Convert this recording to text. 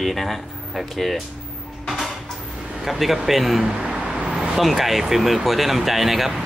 นะฮะโอเค ครับนี่ก็เป็น ต้มไก่ฝีมือครัวเท่นำใจนะครับ